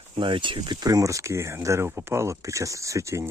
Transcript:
Навіть під приморозки дерево попало під час цвітіння.